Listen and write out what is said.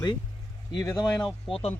ఈ విధమైన పూతను.